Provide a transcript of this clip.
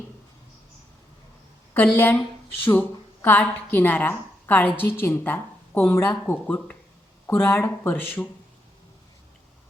कल्याण शुभ, काठ किनारा, काळजी चिंता, कोंबडा कुक्कुट, कुऱ्हाड परशु.